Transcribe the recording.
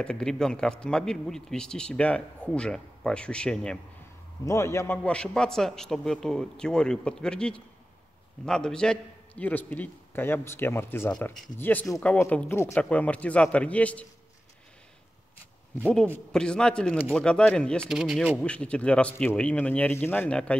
Гребенка, автомобиль будет вести себя хуже по ощущениям. Но я могу ошибаться, чтобы эту теорию подтвердить, надо взять и распилить каябовский амортизатор. Если у кого-то вдруг такой амортизатор есть, буду признателен и благодарен, если вы мне его вышлете для распила. Именно не оригинальный, а